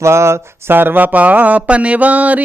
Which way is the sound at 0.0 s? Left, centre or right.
Right.